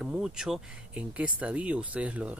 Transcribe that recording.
Mucho en qué estadio ustedes lo